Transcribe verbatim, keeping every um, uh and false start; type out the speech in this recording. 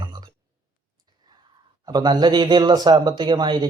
അപ്പോൾ നല്ല രീതിയിലുള്ള സാമ്പത്തികമായിരിക്കും.